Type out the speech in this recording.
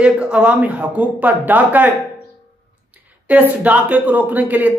एक अवामी हकूक पर डाका है। इस डाके को रोकने के लिए।